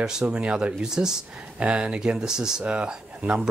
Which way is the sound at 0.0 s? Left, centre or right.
Centre.